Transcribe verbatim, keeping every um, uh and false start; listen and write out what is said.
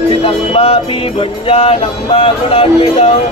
स्थितं वापि भुञ्जानं वा गुणान्वितं।